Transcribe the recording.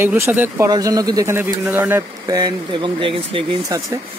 এগুলোর সাথে পরার জন্য কিন্তু এখানে বিভিন্ন ধরনের প্যান্ট এবং জেগিন্স লেগিংস আছে।